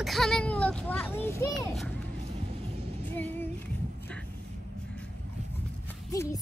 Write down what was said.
Come and look what we did. Did you